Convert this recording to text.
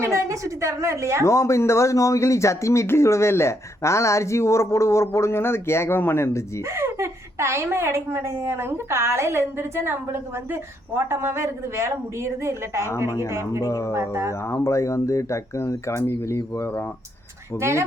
என்ன சுட்டி தரணும் இல்லையா? நோம்பு இந்த வருஷம் நோம்பிக்கு நீ சத்தியமே இட்லி சுடவே இல்லை. நான் அரிசி ஊற போடு ஊற போடுன்னு சொன்னால் அது கேட்கவே மாட்டேன்ருச்சு. டைமே கிடைக்க மாட்டேங்குது. நாங்க காலையில எந்திரிச்சா நம்மளுக்கு வந்து ஓட்டமாவே இருக்குது, வேலை முடியறதே இல்லை. டைம் கிடைக்க டைம் ஆமாங்க, நம்ம கிடைக்குன்னு பார்த்தா ஆம்பளை வந்து டக்குன்னு கிளம்பி வெளியே போயிடுறோம். இப்போ.